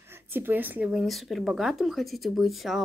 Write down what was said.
Типа, если вы не супер богатым хотите быть, а